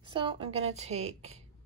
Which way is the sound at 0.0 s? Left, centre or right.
Centre.